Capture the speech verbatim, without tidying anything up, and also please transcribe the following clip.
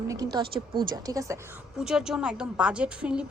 সামনে কিন্তু আসছে পূজা, ঠিক আছে? পূজার জন্য একদম বাজেট ফ্রেন্ডলি।